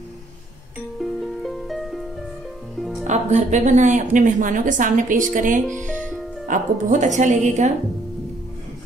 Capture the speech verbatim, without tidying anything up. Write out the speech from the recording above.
आप घर पे बनाएं, अपने मेहमानों के सामने पेश करें, आपको बहुत अच्छा लगेगा।